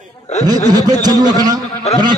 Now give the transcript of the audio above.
ᱨᱮᱡ ᱨᱮᱯᱮᱡ ᱪᱟᱹᱞᱩ ᱟᱠᱟᱱᱟ᱾